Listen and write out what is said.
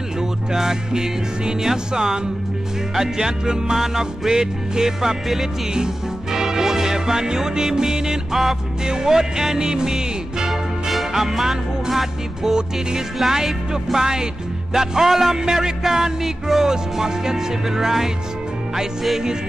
Luther King Senior son, a gentleman of great capability, who never knew the meaning of the word enemy, a man who had devoted his life to fight that all American Negroes must get civil rights. I say his